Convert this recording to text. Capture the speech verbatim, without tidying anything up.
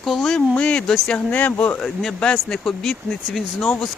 Коли ми досягнемо небесних обітниць, Він знову.